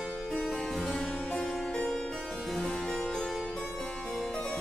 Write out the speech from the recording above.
(no speech)